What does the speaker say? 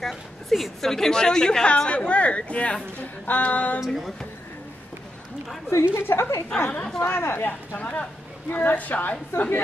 Out seeds so we can show you how it works. Yeah. So you can okay, come on up. Yeah, come on up. I'm not shy. So here.